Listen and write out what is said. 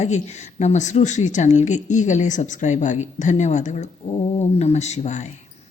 ನಮ್ಮ ಶ್ರೀ ಚಾನಲ್ಗೆ ಈಗಲೇ ಸಬ್ಸ್ಕ್ರೈಬ್ ಆಗಿ. ಧನ್ಯವಾದಗಳು. ಓಂ ನಮಃ ಶಿವಾಯ.